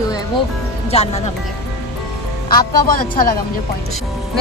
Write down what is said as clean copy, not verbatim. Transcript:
है, वो जानना था मुझे। आपका बहुत अच्छा लगा मुझे पॉइंट।